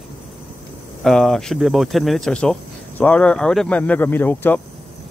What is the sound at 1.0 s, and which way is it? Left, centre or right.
Speech, centre.